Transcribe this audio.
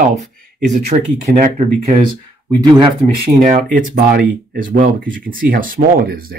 Is a tricky connector because we do have to machine out its body as well, because you can see how small it is there.